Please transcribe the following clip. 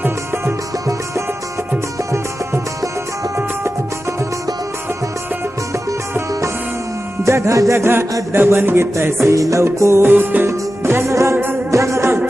जगह जगह अड्डा बन गे तहसील अउ कोर्ट। General, general.